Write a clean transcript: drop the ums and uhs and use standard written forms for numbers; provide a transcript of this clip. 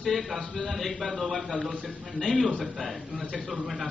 से ट्रांसफ्यूजन एक बार दो बार कैजुअल सेक्स में नहीं भी हो सकता है, क्योंकि सेक्सुअल में।